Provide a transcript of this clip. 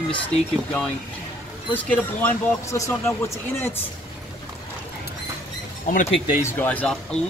Mystique of going, let's get a blind box, let's not know what's in it. I'm gonna pick these guys up. A